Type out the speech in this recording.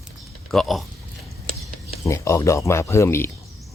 ก็ออก เนี่ยออกดอกมาเพิ่มอีก